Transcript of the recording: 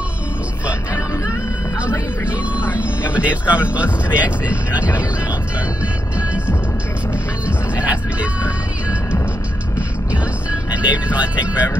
Oh, fuck, I don't know. I was looking for Dave's car. Yeah, but Dave's car was closest to the exit. They're not gonna move mom's car. It has to be Dave's car. And Dave doesn't want to take forever.